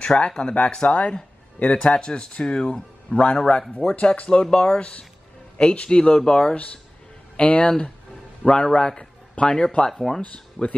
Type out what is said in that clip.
Track on the back side. It attaches to Rhino-Rack Vortex load bars, HD load bars, and Rhino-Rack Pioneer platforms with the